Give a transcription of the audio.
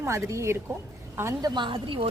மாதிரியே இருக்கும். அந்த மாதிரி.